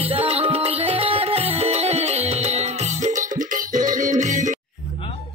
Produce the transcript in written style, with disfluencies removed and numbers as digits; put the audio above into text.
जाओगे रे। तेरी।